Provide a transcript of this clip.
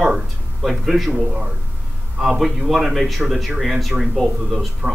Art, like visual art. But you want to make sure that you're answering both of those prompts.